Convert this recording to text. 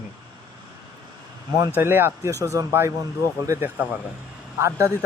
মন চাইলে আত্মীয় স্বজন, ভাই বন্ধু অকলরে দেখতা পারবায়, আড্ডা দিতা।